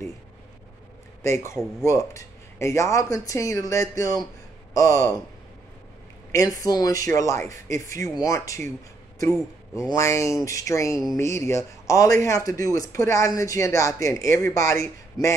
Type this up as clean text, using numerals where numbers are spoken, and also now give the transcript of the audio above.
They corrupt. And y'all continue to let them influence your life if you want to through lamestream media. All they have to do is put out an agenda out there and everybody mad.